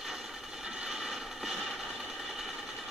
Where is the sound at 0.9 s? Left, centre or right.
Centre.